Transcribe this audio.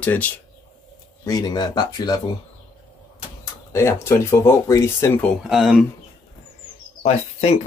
Voltage reading there, battery level. Yeah, 24 volt, really simple. I think